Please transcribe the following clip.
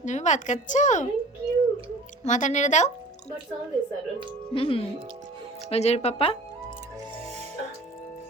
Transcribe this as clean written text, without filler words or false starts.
তুমি ভাত খাচ্ছ? মাথা নেড়ে দাও। হুম, ওই যে পাপা।